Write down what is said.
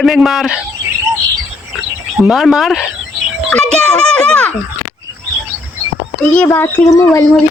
মেঘ মার মার মার। গিয়ে বার থেকে মোবাইল।